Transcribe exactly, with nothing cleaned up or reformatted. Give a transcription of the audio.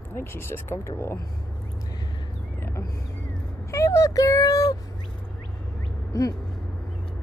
I think she's just comfortable. Yeah. Hey, little girl. Mm.